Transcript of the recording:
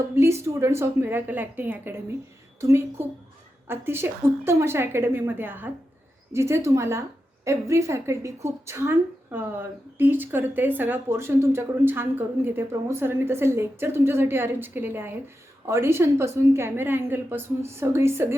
Lovely students of Miracle Acting Academy, तुम्ही खूप अतिशय उत्तम अशा अकॅडमीमध्ये आहात, जिथे तुम्हाला एव्हरी फॅकल्टी खूप छान टीच करते, सगळा पोर्शन तुमच्याकडून छान करून घेते. प्रमोद सरांनी तसे लेक्चर तुमच्यासाठी अरेंज केलेले आहेत. ऑडिशनपासून, कॅमेरा अँगलपासून सगळी सगळी.